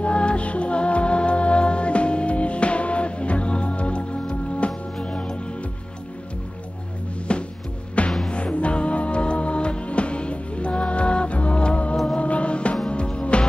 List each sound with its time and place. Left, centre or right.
0.0 s music: left
7.3 s music: left